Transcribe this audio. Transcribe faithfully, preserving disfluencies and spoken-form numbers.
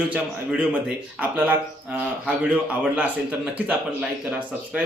व्हिडिओच्या व्हिडिओमध्ये. आपल्याला अं, हा व्हिडिओ आवडला असेल तर नक्कीच आपण लाईक करा, सबस्क्राईब.